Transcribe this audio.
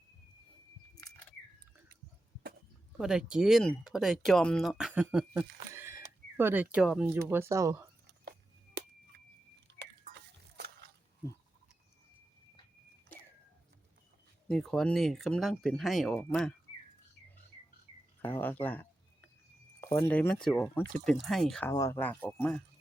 พอได้กิน พอได้จ่อมเนาะ พอได้จ่อมอยู่บ่เซา นี่ขอนนี่กำลังเป็นไฮออกมา ขาวอากลาก ขอนใดมันสิออก มันสิเป็นไฮขาวอากลากออกมา